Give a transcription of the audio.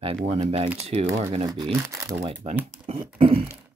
Bag 1 and bag 2 are going to be the white bunny.